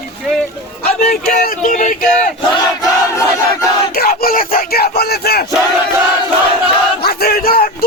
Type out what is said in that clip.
আমি কে, তুমি কে? কে বলেছে, কে বলেছে? হাসিনার।